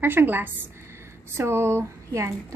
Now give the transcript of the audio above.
Parang siyang glass. So, yan.